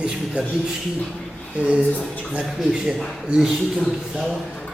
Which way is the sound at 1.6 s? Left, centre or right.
Right.